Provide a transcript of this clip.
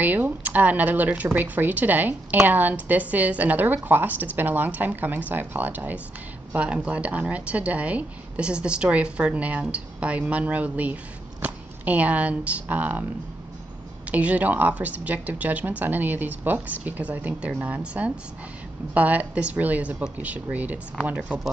You. Another literature break for you today, and this is another request. It's been a long time coming, so I apologize, but I'm glad to honor it today. This is The Story of Ferdinand by Munro Leaf, and I usually don't offer subjective judgments on any of these books because I think they're nonsense, but this really is a book you should read. It's a wonderful book.